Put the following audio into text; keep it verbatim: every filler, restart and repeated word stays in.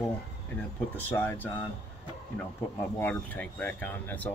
And then put the sides on, you know, put my water tank back on. That's all.